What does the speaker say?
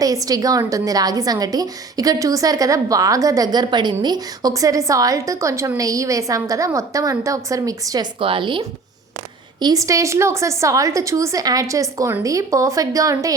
టేస్టీగా ఉంటుంది రాగి సంగటి. ఇక్కడ చూసారు కదా, బాగా దగ్గర పడింది. ఒకసారి సాల్ట్ కొంచెం నెయ్యి వేసాం కదా, మొత్తం అంతా ఒకసారి మిక్స్ చేసుకోవాలి. ఈ స్టేజ్లో ఒకసారి సాల్ట్ చూసి యాడ్ చేసుకోండి. పర్ఫెక్ట్గా ఉంటే.